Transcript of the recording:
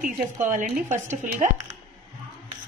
తీసేసుకోవాలండి first ఫుల్గా.